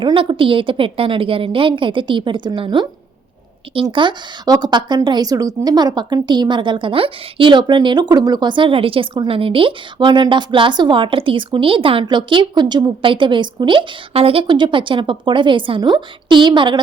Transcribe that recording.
నాకు టీ అయితే పెట్టాను అడిగారండి. ఆయనకైతే టీ పెడుతున్నాను. ఇంకా ఒక పక్కన రైస్ ఉడుకుతుంది, మరో పక్కన టీ మరగాలి కదా. ఈ లోపల నేను కుడుముల కోసం రెడీ చేసుకుంటున్నానండి. 1.5 గ్లాసు వాటర్ తీసుకుని దాంట్లోకి కొంచెం ఉప్పు అయితే వేసుకుని అలాగే కొంచెం పచ్చెనపప్పు కూడా వేసాను. టీ మరగడం.